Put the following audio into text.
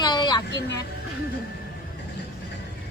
ไงอยากกินไง